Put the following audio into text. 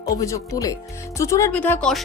অভিযোগ তুলে চুঁচুড়ার বিধায়ক।